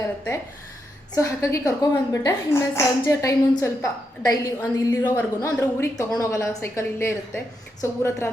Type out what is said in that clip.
ಇರುತ್ತೆ. ಸೊ ಹಾಗಾಗಿ ಕರ್ಕೊಂಬಂದ್ಬಿಟ್ಟೆ. ಇನ್ನು ಸಂಜೆ ಟೈಮ್ ಒಂದು ಸ್ವಲ್ಪ ಡೈಲಿ ಒಂದು ಇಲ್ಲಿರೋವರೆಗೂ, ಅಂದರೆ ಊರಿಗೆ ತೊಗೊಂಡೋಗಲ್ಲ, ಸೈಕಲ್ ಇಲ್ಲೇ ಇರುತ್ತೆ. ಸೊ ಊರ ಹತ್ರ.